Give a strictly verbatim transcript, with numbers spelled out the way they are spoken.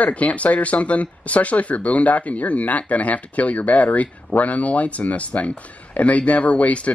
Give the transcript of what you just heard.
At a campsite or something, especially if you're boondocking, you're not gonna have to kill your battery running the lights in this thing. And they never wasted